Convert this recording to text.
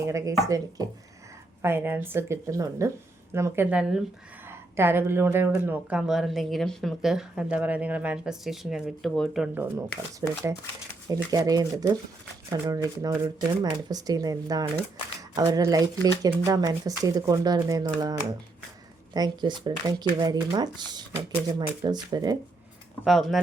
നിങ്ങളുടെ കേസിൽ എനിക്ക് ഫൈനാൻസ് കിട്ടുന്നുണ്ട്. നമുക്ക് എന്തായാലും ടാരോയിലൂടെ കൂടെ നോക്കാം. വേറെ എന്തെങ്കിലും നമുക്ക്, എന്താ പറയുക, നിങ്ങളുടെ മാനിഫെസ്റ്റേഷൻ ഞാൻ വിട്ടുപോയിട്ടുണ്ടോ എന്ന് നോക്കാം. സ്പിരിറ്റെ, എനിക്കറിയേണ്ടത് കണ്ടുകൊണ്ടിരിക്കുന്ന ഓരോരുത്തരും മാനിഫെസ്റ്റ് ചെയ്യുന്നത് എന്താണ്, അവരുടെ ലൈഫിലേക്ക് എന്താ മാനിഫെസ്റ്റ് ചെയ്ത് കൊണ്ടുവരുന്നത് എന്നുള്ളതാണ്. Thank you, Spirit. Thank you very much. Archangel Michael, Spirit.